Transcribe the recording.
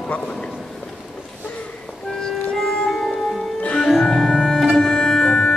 (no speech)